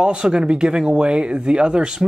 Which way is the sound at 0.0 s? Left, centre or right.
Right.